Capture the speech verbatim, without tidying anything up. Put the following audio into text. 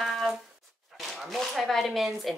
Have our multivitamins and